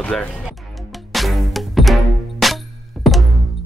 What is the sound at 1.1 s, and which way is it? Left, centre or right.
Music, centre.